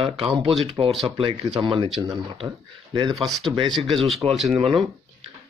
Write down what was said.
Composite power సప్లైకి సంబంధించింది అనమాట. లేదా ఫస్ట్ బేసిక్గా చూసుకోవాల్సింది మనం.